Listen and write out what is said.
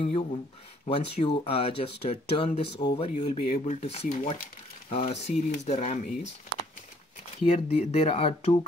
You once you just turn this over, you will be able to see what series the RAM is. Here there are two